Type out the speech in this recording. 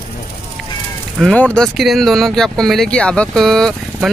9 और 10 की रेंज दोनों की आपको मिलेगी। आवक।